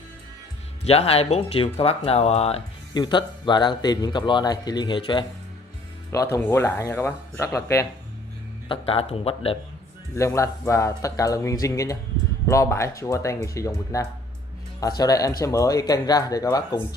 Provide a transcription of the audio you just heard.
Giá 24 triệu, các bác nào yêu thích và đang tìm những cặp loa này thì liên hệ cho em. Loa thùng gỗ lạ nha các bác, rất là keng. Tất cả thùng vách đẹp, long lanh và tất cả là nguyên zin nhé. Loa bãi chưa qua tay người sử dụng Việt Nam. Sau đây em sẽ mở y canh ra để các bác cùng.